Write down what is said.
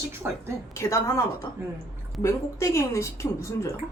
CQ가 있대. 계단 하나마다? 응. 맨 꼭대기에 있는 CQ 무슨 죄야?